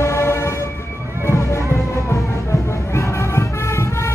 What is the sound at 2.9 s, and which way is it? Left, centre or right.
Music, left.